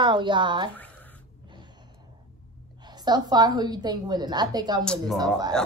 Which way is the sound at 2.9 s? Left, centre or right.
Centre.